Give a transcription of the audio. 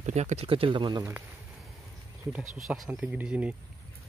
Dapatnya kecil-kecil teman-teman. Sudah susah santigi di sini.